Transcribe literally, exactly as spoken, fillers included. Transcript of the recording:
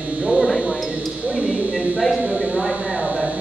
Jordan is tweeting and Facebooking right now about.